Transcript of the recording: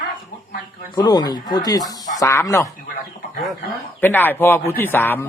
ผู้ลุงนี่ผู้ที่สามเนาะ เป็นอ้ายพ่อผู้ที่สาม